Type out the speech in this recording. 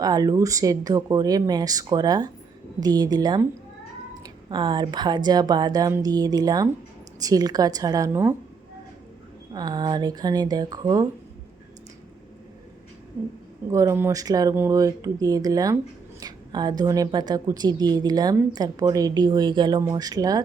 আলু সেদ্ধ করে ম্যাশ করা দিয়ে দিলাম, আর ভাজা বাদাম দিয়ে দিলাম ছিলকা ছাড়ানো। আর এখানে দেখো গরম মশলার গুঁড়ো একটু দিয়ে দিলাম, আর ধনে পাতা কুচি দিয়ে দিলাম। তারপর রেডি হয়ে গেল মশলা।